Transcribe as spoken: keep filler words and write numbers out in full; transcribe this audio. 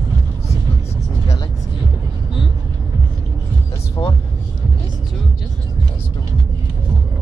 Samsung Galaxy Hmm? S four. S two, just S two.